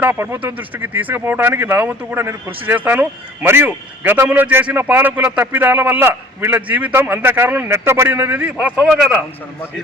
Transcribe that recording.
ప్రభుత్వం దృష్టికి తీసుకుపోవడానికి నా వంతు కూడా నేను కృషి చేస్తాను. మరియు గతంలో చేసిన పాలకుల తప్పిదాల వల్ల వీళ్ళ జీవితం అంధకారంలో నెట్టబడినది వాస్తవం కదా.